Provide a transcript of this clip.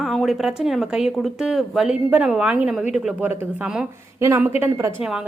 அவங்களுடைய பிரச்சனை நம்ம கையை கொடுத்து வலிம்ப நம்ம வாங்கி நம்ம வீட்டுக்குள்ளே போகிறதுக்கு சமம். இல்லை நம்மக்கிட்ட அந்த பிரச்சனையை வாங்க.